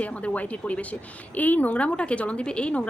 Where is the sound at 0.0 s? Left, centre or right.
Left.